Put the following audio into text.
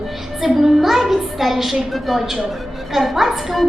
Це був найвідсталіший куточок Карпатська.